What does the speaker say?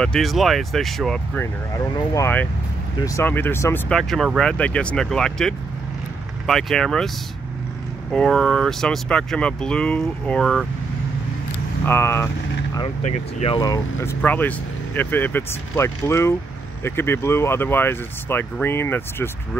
But these lights, they show up greener. I don't know why. There's either some spectrum of red that gets neglected by cameras, or some spectrum of blue, or I don't think it's yellow. It's probably, if it's like blue, it could be blue. Otherwise, it's like green that's just